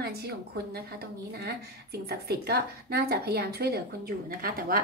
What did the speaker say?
ชีวิตของคุณนะคะ ตรงนี้นะ สิ่งศักดิ์สิทธิ์ก็น่าจะพยายามช่วยเหลือคุณอยู่นะคะ แต่ว่า